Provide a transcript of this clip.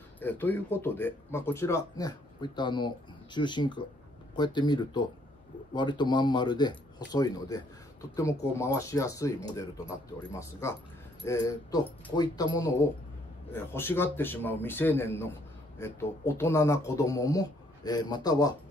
ということで、こちらね、こういった中心、こうやって見ると割とまん丸で細いので、とってもこう回しやすいモデルとなっておりますが、こういったものを欲しがってしまう未成年の、大人な子供も、または